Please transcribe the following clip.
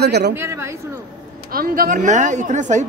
कर रहा हूँ। मेरे भाई सुनो, हम गवर्नर मैं इतने सही।